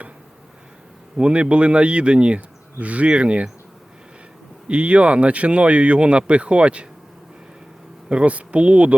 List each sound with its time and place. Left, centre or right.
1.1 s speech: right
4.7 s speech: right
8.1 s speech: right